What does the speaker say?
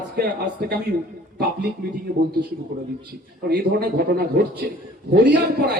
আজ থেকে আমি পাবলিক মিটিং এ বলতে শুরু করে দিচ্ছি, কারণ এই ধরনের ঘটনা ঘটছে হরিহরপাড়ায়।